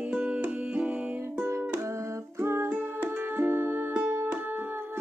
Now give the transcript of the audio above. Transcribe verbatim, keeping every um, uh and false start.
Apart.